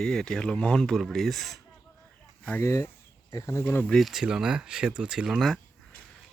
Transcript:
এটি হলো মোহনপুর ব্রিজ। আগে এখানে কোনো ব্রিজ ছিল না, সেতু ছিল না।